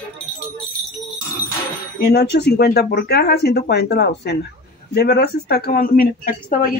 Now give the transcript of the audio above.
En 8.50 por caja, 140 la docena. De verdad se está acabando. Miren, aquí estaba lleno.